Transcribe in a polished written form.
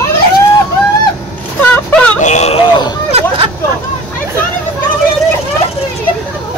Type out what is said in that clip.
I thought it was gonna be.